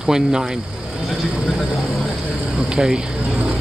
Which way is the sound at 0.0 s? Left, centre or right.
Centre.